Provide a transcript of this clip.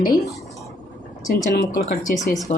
చిన్న చిన్న ముక్కలు కట్ చేసి వేసుకోవాలి.